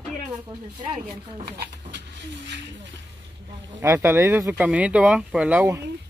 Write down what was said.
Tiran al concentrado y entonces. Hasta le hizo su caminito, va, por el agua. Sí.